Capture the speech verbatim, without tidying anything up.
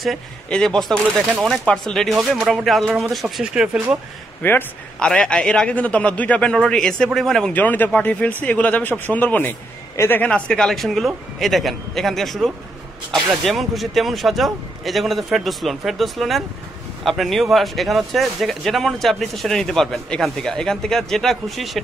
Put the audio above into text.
এই যে বস্তাগুলো দেখেন, অনেক পার্সেল রেডি হবে, মোটামুটি আল্লাহর রহমতে সব শেষ করে ফেলবো ভিউয়ার্স। আর এর আগে কিন্তু আমরা দুইটা ব্যান্ড অলরেডি এসে পরিবহন এবং জননীতে পাঠিয়ে ফেলছি, এগুলো যাবে সব সুন্দরবনে। এই দেখেন আজকের কালেকশনগুলো, এই দেখেন এখান থেকে শুরু, আপনারা যেমন খুশি তেমন সাজাও। এই যেখানে হচ্ছে ফেরদৌস লোন, ফেরদৌস লোনের আপনার নিউ ভার্স, এখানে হচ্ছে যেটা মনে হচ্ছে আপনি সেটা নিতে পারবেন এখান থেকে, এখান থেকে যেটা খুশি সেটা।